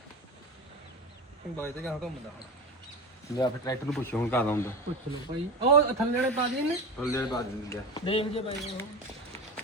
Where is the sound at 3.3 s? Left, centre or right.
Centre.